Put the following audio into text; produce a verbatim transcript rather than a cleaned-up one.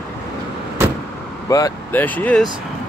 But there she is.